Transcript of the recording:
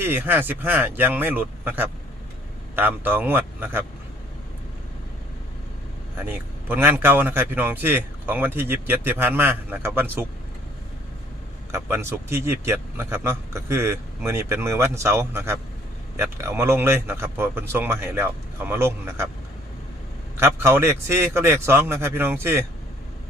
ที่ 55 ยังไม่หลุดนะครับ ตามต่องวดนะครับ อันนี้ผลงานเก่านะครับ พี่น้องที่ของวันที่27ที่ผ่านมานะครับ วันศุกร์ ครับวันศุกร์ที่27นะครับเนาะก็คือมื้อนี้เป็นมื้อวันเสาร์นะครับ ยัดเอามาลงเลยนะครับเพอเพิ่นส่งมาให้แล้วเอามาลงนะครับ ครับเขาเลข4ก็เลข2นะครับ พี่น้องที่